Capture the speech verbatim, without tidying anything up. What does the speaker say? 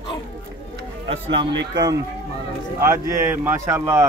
अस्सलाम वालेकुम। अज माशाअल्लाह।